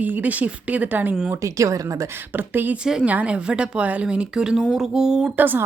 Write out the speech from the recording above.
വീട് ഷിഫ്റ്റ് ചെയ്തിട്ടാണ് ഇങ്ങോട്ടേക്ക് വരുന്നത്. പ്രത്യേകിച്ച് ഞാൻ എവിടെ പോയാലും എനിക്കൊരു 100 കൂട്ടം.